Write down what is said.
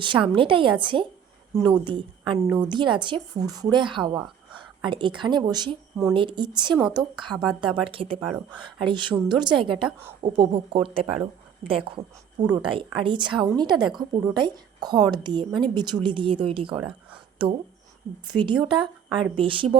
সামনেটাই আছে নদী, আর নদীর আছে ফুরফুরে হাওয়া। আর এখানে বসে মনের ইচ্ছে মতো খাবার দাবার খেতে পারো আর এই সুন্দর জায়গাটা উপভোগ করতে পারো। দেখো পুরোটাই, আর এই ছাউনিটা দেখো পুরোটাই খড় দিয়ে, মানে বিচুলি দিয়ে তৈরি করা। তো ভিডিওটা আর বেশি।